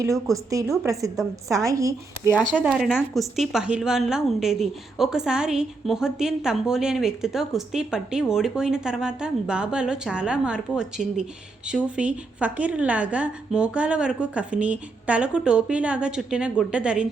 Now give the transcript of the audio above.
కుస్తీలు ప్రసిద్ధం. సాయి వేషధారణ కుస్తీ పహిల్వాన్లా ఉండేది. ఒకసారి మొహిద్దీన్ తంబోలి అనే వ్యక్తితో కుస్తీ పట్టి ఓడిపోయిన తర్వాత బాబాలో చాలా మార్పు వచ్చింది. సూఫీ ఫకీర్లాగా మోకాళ్ళ వరకు కఫిని, తలకు టోపీలాగా చుట్టిన గుడ్డ.